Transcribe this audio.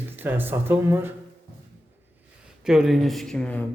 Satılmır. Gördüyünüz kimi.